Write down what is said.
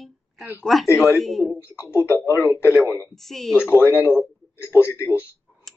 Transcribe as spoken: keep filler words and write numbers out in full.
Tal cual. Sí, sí. Igual un computador o un teléfono. Nos Sí. cogen a nosotros dispositivos.